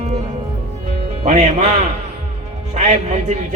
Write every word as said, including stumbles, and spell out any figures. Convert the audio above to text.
પણ એમાં સાહેબ મનથી વિચાર.